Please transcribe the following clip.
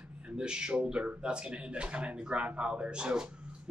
And this shoulder, that's going to end up kind of in the grind pile there. So.